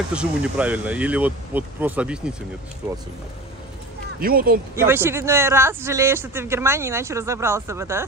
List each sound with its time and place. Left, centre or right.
0.1 s speech: centre
4.2 s speech: right
4.7 s speech: centre